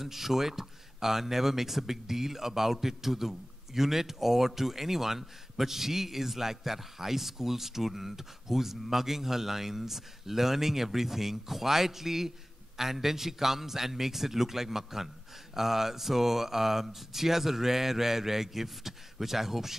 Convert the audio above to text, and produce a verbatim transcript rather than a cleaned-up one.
Show it, uh, never makes a big deal about it to the unit or to anyone, but she is like that high school student who's mugging her lines, learning everything quietly, and then she comes and makes it look like Makhan. Uh, so um, she has a rare, rare, rare gift, which I hope she